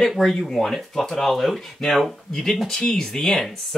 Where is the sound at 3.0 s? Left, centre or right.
Centre.